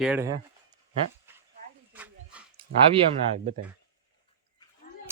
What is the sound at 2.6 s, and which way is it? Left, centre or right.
Speech, right.